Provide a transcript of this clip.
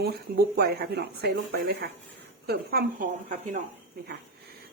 บุบไว้ค่ะพี่น้องใส่ลงไปเลยค่ะ เพิ่มความหอมค่ะพี่น้องนี่ค่ะ